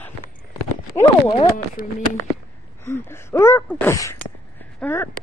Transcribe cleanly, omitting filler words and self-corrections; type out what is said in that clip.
You know what? Want from me?